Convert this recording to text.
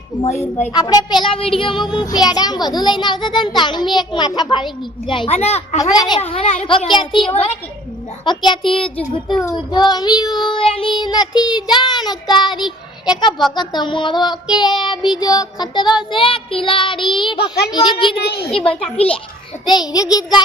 મયુરભાઈ. આપણે પેલા વિડીયોમાં હું પેડા બધું લઈને આવતા હતા ને, તાણી મેં એક માથા ભારે ગીત ગાઈ. અને હવે ક્યાંથી જુગતું જોમ્યું એની નથી જાણકારી, એક ભગત મોરો કે બીજો ખતરો છે ખિલાડી. ઈ ગીત ઈ બંધ થાકી લે, તે ઈ ગીત ગાય.